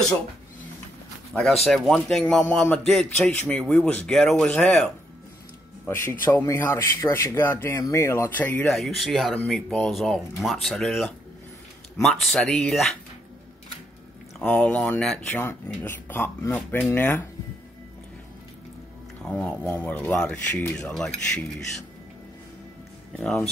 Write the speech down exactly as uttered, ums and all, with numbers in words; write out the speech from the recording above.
Like I said, one thing my mama did teach me, we was ghetto as hell. But she told me how to stretch a goddamn meal, I'll tell you that. You see how the meatballs all mozzarella. Mozzarella. All on that joint. You just pop them up in there. I want one with a lot of cheese. I like cheese. You know what I'm